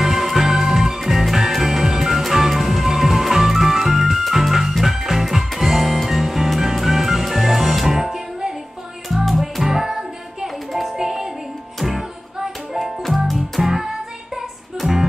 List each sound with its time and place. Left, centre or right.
0.0 s music: centre
9.1 s music: centre